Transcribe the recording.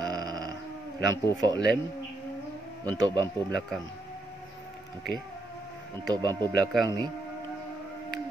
Lampu fog lamp untuk bumper belakang. Okey. Untuk bumper belakang ni.